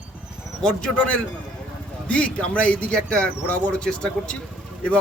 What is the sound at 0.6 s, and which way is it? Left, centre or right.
A man's voice, centre.